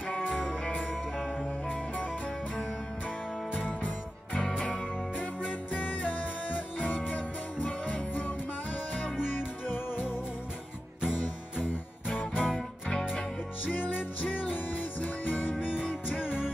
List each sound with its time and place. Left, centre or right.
3.5 s music: left
4.6 s music: centre
5.7 s music: left
12.4 s music: centre
13.7 s music: left
15.7 s music: centre
16.3 s music: left